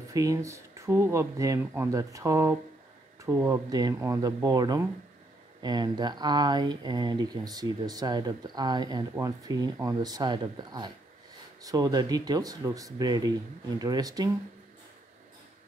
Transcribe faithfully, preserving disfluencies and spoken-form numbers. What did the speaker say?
Fins, two of them on the top, two of them on the bottom, and the eye, and you can see the side of the eye and one fin on the side of the eye. So the details looks very interesting.